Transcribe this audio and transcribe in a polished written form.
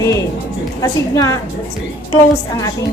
Kasi nga, close ang ating